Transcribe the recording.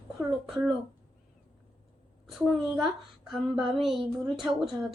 콜록콜록. 송이가 간밤에 이불을 차고 자다.